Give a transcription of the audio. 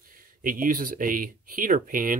It uses a heater pan.